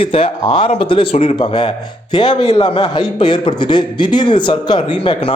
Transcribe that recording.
ஆரம்பத்திலே சொல்லியிருப்பாங்க. தேவையில்லாமல் ஹைப்பை ஏற்படுத்திட்டு திடீர்னு சர்க்கார் ரீமேக்னா.